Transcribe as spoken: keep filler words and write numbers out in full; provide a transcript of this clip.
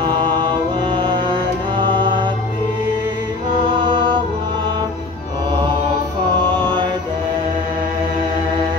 Now and at the hour of our death.